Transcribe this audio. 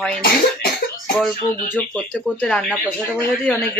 হয়নি। গল্প গুজব করতে করতে রান্না বসাতে বসাতেই অনেক।